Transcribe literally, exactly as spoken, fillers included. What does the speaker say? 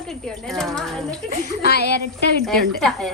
ആ, ഇരട്ട കിട്ടിയുണ്ട്.